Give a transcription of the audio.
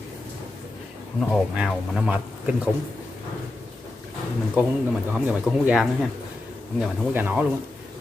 Nó ồn ào mà nó mệt kinh khủng. Mình cũng không ra nữa ha, không ra mình không có ra nỏ luôn á.